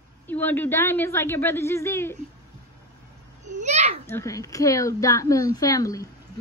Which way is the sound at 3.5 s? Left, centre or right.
Right.